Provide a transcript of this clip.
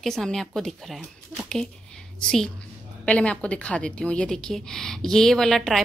के सामने आपको दिख रहा है। ओके, सी पहले मैं आपको दिखा देती हूँ। ये देखिए, ये वाला ट्राई।